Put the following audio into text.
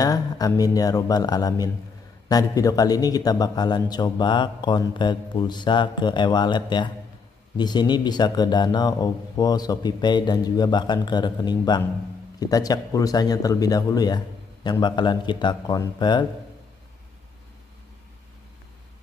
Amin ya robbal alamin. Nah, di video kali ini kita bakalan coba convert pulsa ke e-wallet ya. Di sini bisa ke Dana, OVO, ShopeePay, dan juga bahkan ke rekening bank. Kita cek pulsanya terlebih dahulu ya, yang bakalan kita convert.